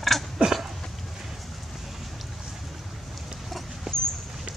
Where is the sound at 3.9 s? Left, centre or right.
Right.